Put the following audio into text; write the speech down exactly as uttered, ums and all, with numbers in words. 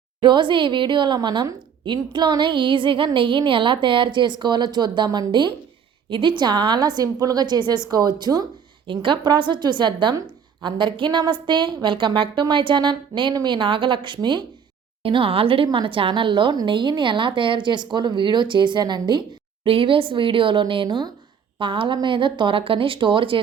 ఈరోజు ఈ వీడియోలో మనం ఇంట్లోనే ఈజీగా నెయ్యిని ఎలా తయారు చేసుకోవాలో చూద్దామండి. ఇది చాలా సింపుల్గా చేసేసుకోవచ్చు. ఇంకా ప్రాసెస్ చూసేద్దాం. అందరికీ నమస్తే, welcome back to my channel. నేను మీ నాగలక్ష్మి. నేను ఆల్రెడీ మన ఛానల్లో నెయ్యిని ఎలా తయారు చేసుకోవాలో వీడియో చేశానండి. ప్రీవియస్ వీడియోలో నేను పాల మీద తొరకని స్టోర్ చే.